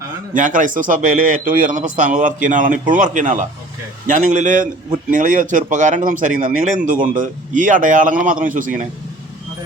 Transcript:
ഞാൻ ക്രൈസ്തവ സഭയിൽ ഏറ്റവും ഉയർന്ന പ്രസ്ഥാനങ്ങൾ വർക്ക് ചെയ്യുന്ന ആളാണ്, ഇപ്പോഴും വർക്ക് ചെയ്യുന്ന ആളാണ്. ഞാൻ നിങ്ങൾ ഈ ചെറുപ്പക്കാരായിട്ട് സംസാരിക്കുന്നത്, നിങ്ങൾ എന്തുകൊണ്ട് ഈ അടയാളങ്ങൾ മാത്രം വിശ്വസിക്കണേ?